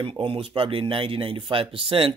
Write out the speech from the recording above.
Almost probably 90-95%.